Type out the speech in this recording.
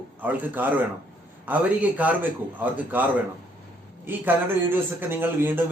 അവൾക്ക് കാർ വേണം. അവರಿಗೆ കാർ ಬೇಕು, അവർക്ക് കാർ വേണം. ഈ കന്നഡ വീഡിയോസ് ഒക്കെ നിങ്ങൾ വീണ്ടും.